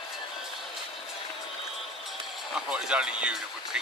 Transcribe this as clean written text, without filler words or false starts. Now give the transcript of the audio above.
I thought it was only you that would pick.